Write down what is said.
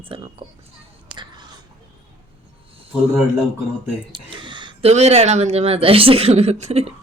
नको. फुल रड लवकर होते. तुम्ही रडा म्हणजे माझं आयुष्य कमी होतंय.